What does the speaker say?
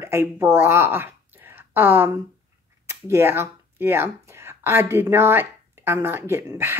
A bra. Yeah. I'm not getting